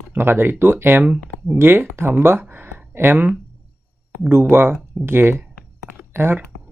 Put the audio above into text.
Maka dari itu MG tambah M2GR.